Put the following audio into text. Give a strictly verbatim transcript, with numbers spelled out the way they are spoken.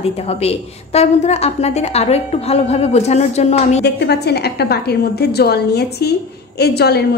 দিতে হবে। তাই বন্ধুরা, আপনাদের আরও একটু ভালোভাবে বোঝানোর জন্য আমি দেখতে পাচ্ছেন একটা বাটির মধ্যে জল নিয়েছি। এই জলের মধ্যে